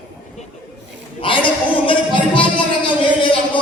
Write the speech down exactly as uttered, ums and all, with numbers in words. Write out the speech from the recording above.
ఆయనకు ఉన్నది పరిపాలన రంగం ఏం లేదు అనుభవం.